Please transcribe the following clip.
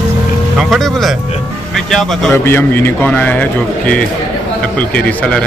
Comfortable है, मैं क्या बताऊँ। अभी हम यूनिकॉर्न आए हैं जो कि एप्पल के रीसेलर।